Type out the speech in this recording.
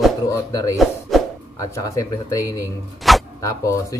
Throughout the race at saka siyempre sa training. Tapos,